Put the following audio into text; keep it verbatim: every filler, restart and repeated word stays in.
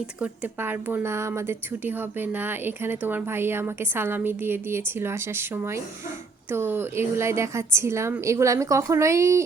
ঈদ করতে পারবো না, আমাদের ছুটি হবে না। এখানে তোমার ভাইয়া আমাকে সালামি দিয়ে দিয়েছিল আসার সময়, তো এগুলাই দেখাচ্ছিলাম। এগুলো আমি কখনোই।